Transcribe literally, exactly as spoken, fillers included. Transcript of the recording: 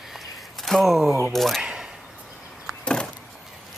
Oh boy.